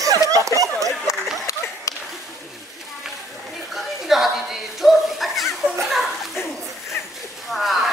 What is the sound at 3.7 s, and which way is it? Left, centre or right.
Chuckle, centre.